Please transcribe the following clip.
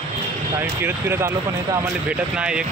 आम्ही फिरत फिरत आलो, पण इथं आम्हाला भेटत नाही एक.